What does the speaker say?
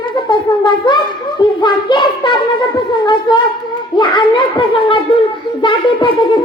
प्रसंग असो की वाक्य स्थापनाचा प्रसंग असो, या अनेक प्रसंगातून जाती प्रथेचे.